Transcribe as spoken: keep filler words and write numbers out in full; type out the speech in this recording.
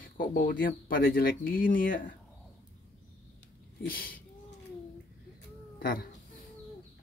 Kok bautnya pada jelek gini ya? Ih. Ntar.